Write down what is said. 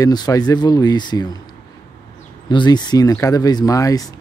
Nos faz evoluir, Senhor. Nos ensina cada vez mais.